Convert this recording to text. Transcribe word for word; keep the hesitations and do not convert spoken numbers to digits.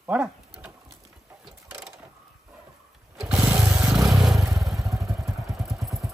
വാടാ.